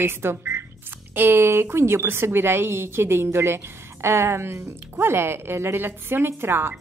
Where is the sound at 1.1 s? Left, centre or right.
Right.